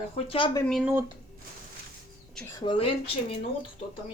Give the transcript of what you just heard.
Хоча б минут, чи хвилин, чи минут, хто там.